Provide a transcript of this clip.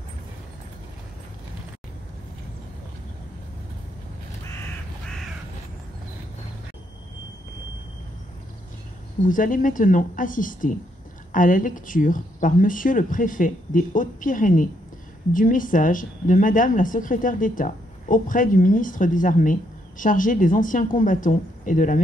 Vous allez maintenant assister à la lecture par Monsieur le préfet des Hautes-Pyrénées du message de Madame la secrétaire d'État auprès du ministre des Armées chargée des Anciens combattants et de la